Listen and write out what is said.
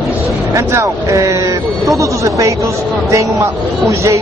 Então, todos os efeitos têm um jeito.